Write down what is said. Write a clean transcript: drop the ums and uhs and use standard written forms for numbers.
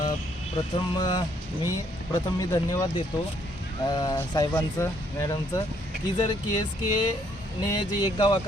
प्रथम मी धन्यवाद देतो साहेबांचं, मॅडमचं, की जर KSKने जे एक गाव.